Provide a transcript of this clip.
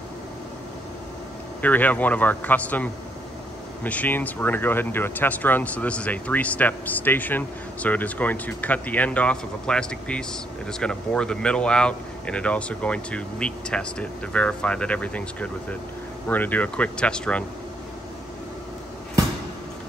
Here we have one of our custom machines. We're going to go ahead and do a test run. So this is a three-step station. So it is going to cut the end off of a plastic piece. It is going to bore the middle out, and it also going to leak test it to verify that everything's good with it. We're going to do a quick test run.